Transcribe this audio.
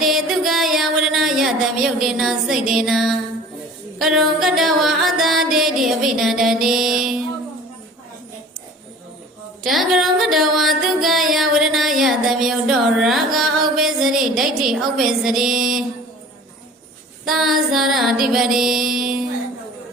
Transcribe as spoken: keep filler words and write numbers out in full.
တေ သုခယဝရဏယတမြုတ်တေနစိတ်တေနကရုံကတဝအတ္တတေတိအဘိနန္တတိတံကရုံကတဝသုခယဝရဏယတမြုတ်တော်ရာဂဥပ္ပစ္စတိဒိဋ္ဌိဥပ္ပစ္စတိသာဇာရတိပတိ။